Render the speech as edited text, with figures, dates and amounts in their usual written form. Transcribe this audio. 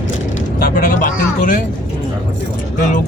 তারপর এটাকে বাতিল করে লোক।